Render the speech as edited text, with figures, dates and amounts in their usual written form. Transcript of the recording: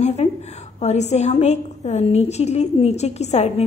है फ्रेंड, और इसे हम एक नीचे की साइड में।